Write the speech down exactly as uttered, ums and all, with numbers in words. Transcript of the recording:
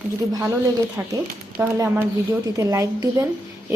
যদি ভালো লেগে থাকে তাহলে আমার ভিডিওটিতে লাইক দিবেন।